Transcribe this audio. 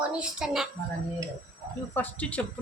ఇస్తున్నా. నువ్వు ఫస్ట్ చెప్పు.